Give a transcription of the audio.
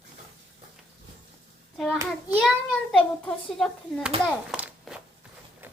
제가 한 1학년 때부터 시작했는데.